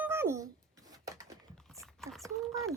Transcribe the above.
송관이. 진짜 송관이.